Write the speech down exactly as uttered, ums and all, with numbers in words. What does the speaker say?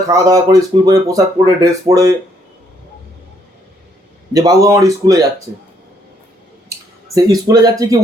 খাওয়া দাওয়া করে, স্কুল পরে, পোশাক পরে, ড্রেস পরে, যে বাবু আমার স্কুলে যাচ্ছে। সে স্কুলে যাচ্ছে কি?